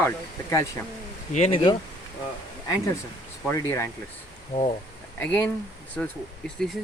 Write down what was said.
Salt, the calcium. ಏನಿದು? Antlers, sir. Spotted deer antlers. O. Again, so this is.